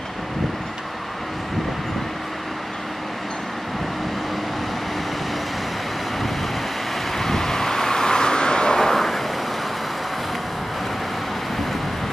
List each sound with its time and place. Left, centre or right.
7.2 s vehicle: centre
8.7 s vehicle: centre